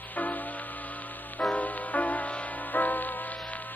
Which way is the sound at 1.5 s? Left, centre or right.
Left.